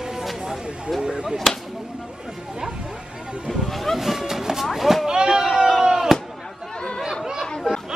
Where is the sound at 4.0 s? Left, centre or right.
Centre.